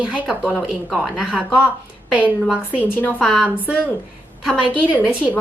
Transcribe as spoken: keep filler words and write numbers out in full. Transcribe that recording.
ให้กับตัวเราเองก่อนนะคะ ก็เป็นวัคซีนชิโนฟาร์ม ซึ่งทำไมกี้ถึงได้ฉีด